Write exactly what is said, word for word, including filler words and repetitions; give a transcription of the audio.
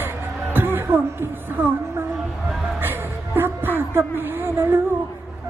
แม่ห่วงเกสรไหม รับปากกับแม่นะลูก